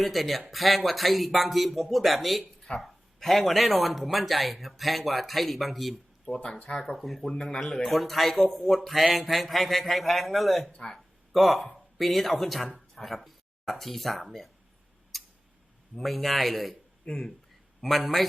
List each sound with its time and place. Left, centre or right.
0.0 s speech: centre
6.4 s speech: centre
6.9 s speech: centre
10.7 s speech: centre
11.3 s speech: centre
15.1 s a sound: centre
16.0 s speech: centre